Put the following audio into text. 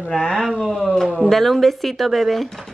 Bravo. Dale un besito, bebé.